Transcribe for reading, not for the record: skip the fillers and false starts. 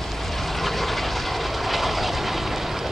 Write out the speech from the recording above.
(no speech)